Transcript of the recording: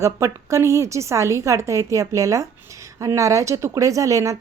पटकन ही याची सालही काढता येते आपल्याला. आणि नारळाचे तुकडे झाले ना.